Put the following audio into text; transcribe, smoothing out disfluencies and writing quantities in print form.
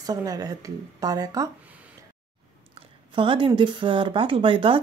نستغنى على هاد الطريقة. فغادي نضيف 4 البيضات.